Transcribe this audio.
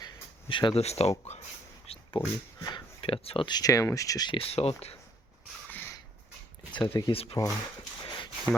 І ще доставка. Помню. 500 з чимось чи 600. Це такі справи.